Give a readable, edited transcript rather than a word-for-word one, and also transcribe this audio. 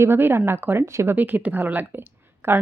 যেভাবেই রান্না করেন সেভাবেই খেতে ভালো লাগবে। কারণ